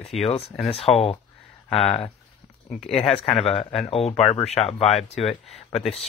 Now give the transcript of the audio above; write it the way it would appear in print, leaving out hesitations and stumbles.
Feels. And this whole, it has kind of an old barbershop vibe to it, but they've